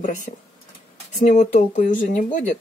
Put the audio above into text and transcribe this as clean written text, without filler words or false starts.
Выбросим. С него толку уже не будет.